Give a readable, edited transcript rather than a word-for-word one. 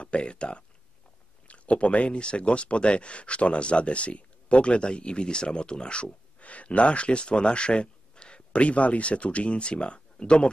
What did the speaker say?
Peta. Opomeni se, Gospode, što nas zadesi, pogledaj i vidi sramotu našu. Nasljedstvo naše privali se tuđincima, domovi.